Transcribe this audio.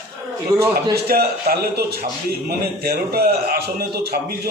এগুলো হচ্ছে 26টা, তাহলে তো 26 মানে 13টা আসনে তো 26 জন।